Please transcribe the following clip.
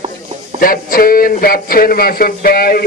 যাচ্ছেন যাচ্ছেন মাসুদ ভাই।